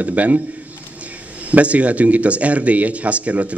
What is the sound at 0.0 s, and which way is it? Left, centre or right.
Speech, right.